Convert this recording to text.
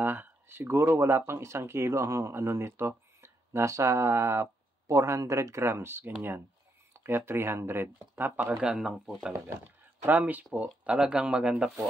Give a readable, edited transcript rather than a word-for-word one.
Siguro wala pang isang kilo ang ano nito. Nasa 400 grams, ganyan. Kaya 300. Napakagaan lang po talaga. Promise po, talagang maganda po.